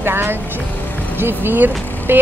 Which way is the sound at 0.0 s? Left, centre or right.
Right.